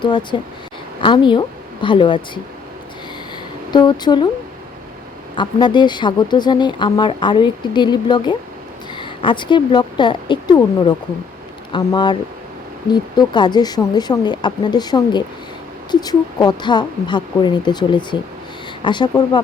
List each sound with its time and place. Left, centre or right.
0.0 s a woman's voice: centre
3.7 s speech: centre
5.3 s speech: left